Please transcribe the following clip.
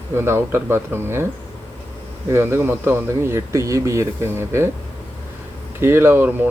இது வந்து அவுட்டர் பாத்ரூமுங்க. இது வந்து மொத்தம் வந்துங்க 8 EB இருக்குங்க. இது கீழே ஒரு 3.